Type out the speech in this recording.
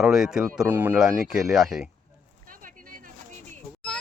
येथील तरुण मंडळाने केले आहे.